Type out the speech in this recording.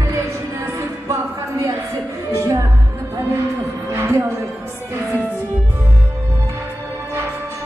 Искалеченная судьба в конверте, я на коленях белой скатерти.